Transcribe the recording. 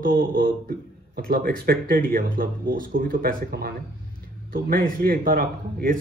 तो मतलब एक्सपेक्टेड ही है, मतलब वो उसको भी तो पैसे कमाने। तो मैं इसलिए एक बार आपको ये।